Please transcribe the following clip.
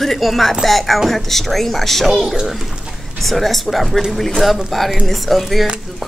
Put it on my back. I don't have to strain my shoulder. So that's what I really, really love about it. And it's a very good